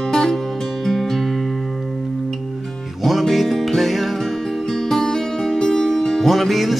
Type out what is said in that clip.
You wanna be the player, wanna be the